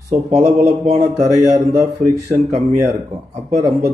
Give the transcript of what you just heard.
So பளபளப்பான தரையாக இருந்தால் friction கம்மியாக இருக்கும். அப்போ ரொம்ப